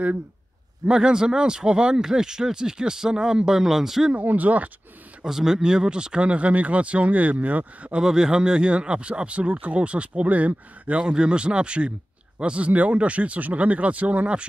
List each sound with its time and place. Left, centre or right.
0.8 s speech: right
4.1 s speech: right
5.2 s speech: centre; by 7.9 s right
8.0 s speech: centre; by 11.0 s right
11.0 s speech: right